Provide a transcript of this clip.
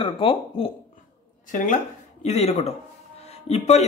இருக்கும் ஓ. சரிங்களா? இது இருக்கட்டும். இப்போ.